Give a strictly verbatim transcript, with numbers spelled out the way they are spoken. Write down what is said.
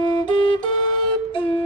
(no speech)